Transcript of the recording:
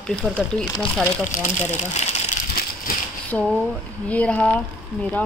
Prefer करती हूँ, इतना सारे का कौन करेगा। सो ये रहा मेरा।